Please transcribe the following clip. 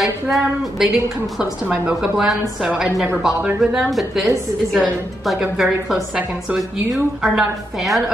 Liked them. They didn't come close to my mocha blend, so I never bothered with them, but this is a very close second. So if you are not a fan